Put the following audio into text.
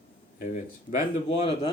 Evet. Ben de bu arada.